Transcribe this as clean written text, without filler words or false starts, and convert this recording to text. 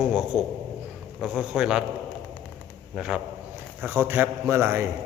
หัวโขก เราค่อยๆรัด นะครับ ถ้าเขา tap เมื่อไหร่